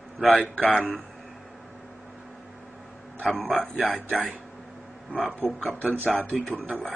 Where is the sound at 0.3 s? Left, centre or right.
Left.